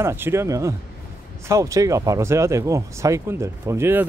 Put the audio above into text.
하나 치려면 사법 체계가 바로 서야 되고 사기꾼들, 범죄자들.